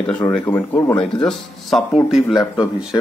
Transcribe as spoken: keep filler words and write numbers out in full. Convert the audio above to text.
এটা আসলে রেকমেন্ড করবো না। এটা just supportive laptop হিসেবে।